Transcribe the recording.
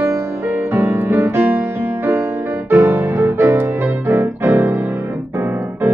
(no speech)